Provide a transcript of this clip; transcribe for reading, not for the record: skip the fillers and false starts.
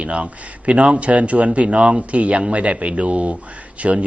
น้องเชิญชวนพี่น้องที่ยังไม่ได้ไปดูเชิญ